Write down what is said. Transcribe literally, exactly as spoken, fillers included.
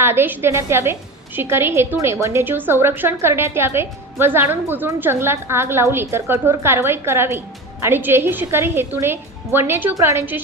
आदेश देण्यात यावे. शिकारी हेतूने वन्यजीव संरक्षण करण्यात यावे व जाणून बुजून जंगलात आग लावली तर कठोर कारवाई करावी आणि जेही शिकारी हेतूने वन्यजीव प्राण्यांची.